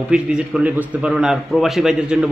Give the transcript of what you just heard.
Office visit করলে বুঝতে পারবেন। আর প্রবাসী ভাইদের জন্য।